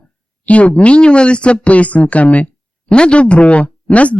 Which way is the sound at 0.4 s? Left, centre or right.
Left.